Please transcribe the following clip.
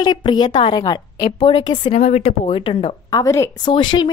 പ്രിയ താരങ്ങൾ എപ്പോഴൊക്കെ സിനിമ വിട്ടു പോയിട്ടുണ്ടോ അവരെ സോഷ്യൽ